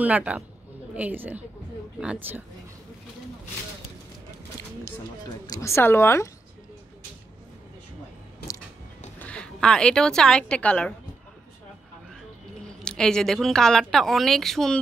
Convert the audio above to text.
ওড়নাটা এই যে। আচ্ছা, সালোয়ার। আর এটা হচ্ছে আরেকটা কালার, এই যে দেখুন কালারটা অনেক সুন্দর।